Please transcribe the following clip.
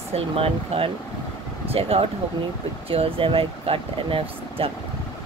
Salman Khan. Check out how many pictures have I cut and I've stuck.